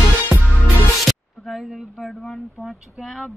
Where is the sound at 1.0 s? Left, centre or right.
Centre.